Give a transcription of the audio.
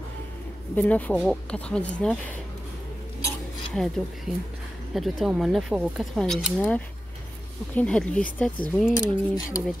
ب 9.99 اورو. هادو كاين هادو تا هما 9.99 اورو. وكاين هاد الفيستات زوينين حبيبات.